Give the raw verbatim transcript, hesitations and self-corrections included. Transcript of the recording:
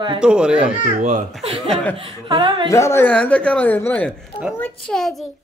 مطور ياك. مطور. حرام عليك. لا ريان عندك ريان ريان. وش هادي؟